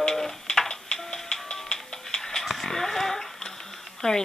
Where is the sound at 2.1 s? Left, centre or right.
Centre.